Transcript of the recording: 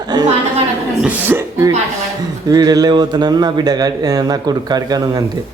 పాట పాడకు, పాట పాడకు. వీడు వెళ్ళే పోతున్నాను, నా బిడ్డ కాడి, నా కొడుకు కాడికాను అంతే.